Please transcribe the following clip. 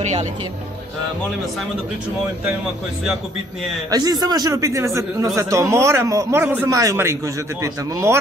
Reality. Molim vas, ajmo da pričamo o ovim temama koje su jako bitnije. A izvini, samo još jedno pitanje vezano za to. Moramo za Maju Marinković da te pitamo.